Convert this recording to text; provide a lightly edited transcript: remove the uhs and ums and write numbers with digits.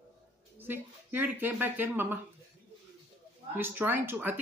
See, he already came back in, Mama. He's trying to, I think.